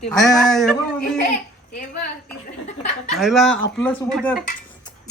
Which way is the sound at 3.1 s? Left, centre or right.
Centre.